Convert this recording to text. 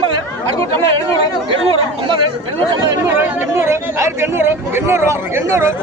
650, 700, 700, 50, 850, 800, 800, 1800, 800 രൂപ, 800.